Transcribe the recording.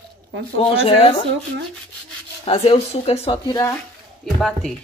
Quando for fazer o suco, né? Fazer o suco é só tirar e bater.